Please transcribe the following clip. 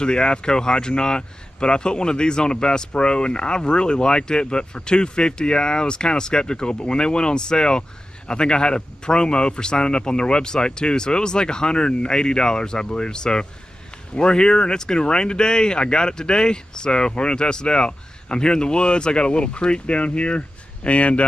The AFTCO Hydronaut, but I put one of these on a Bass Pro and I really liked it, but for $250 I was kind of skeptical. But when they went on sale, I think I had a promo for signing up on their website too, so it was like $180, I believe. So we're here and it's gonna rain today. I got it today, so we're gonna test it out. I'm here in the woods. I got a little creek down here, and